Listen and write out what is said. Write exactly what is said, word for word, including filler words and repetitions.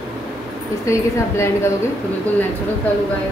इस तरीके से आप ब्लेंड करोगे तो बिल्कुल नेचुरल सा लुक आएगा।